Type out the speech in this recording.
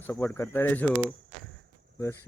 Support કરતા રહેજો બસ.